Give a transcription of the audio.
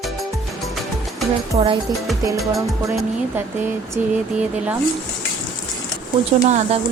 এবার কড়াইতে একটু তেল গরম করে নিয়ে তাতে জিরে দিয়ে দিলাম, কুচনো আদাগুলো।